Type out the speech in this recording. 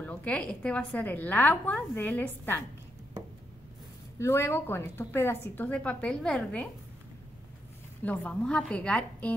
¿Ok? Este va a ser el agua del estanque. Luego, con estos pedacitos de papel verde, los vamos a pegar.